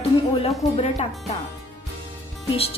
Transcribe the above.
तुम्ही ओलं खोबरं टाकता फिशच्या.